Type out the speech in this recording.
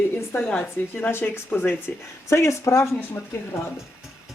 Інсталяції, в тій нашій експозиції. Це є справжні шматки граду.